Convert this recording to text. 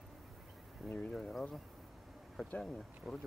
Не видел ни разу. Хотя не, вроде.